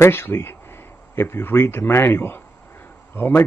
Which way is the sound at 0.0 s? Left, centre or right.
Left.